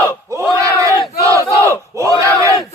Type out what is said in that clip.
ภูแลวินสู้สู้ภูแลวิน